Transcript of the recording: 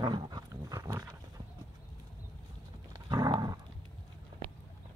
(no speech)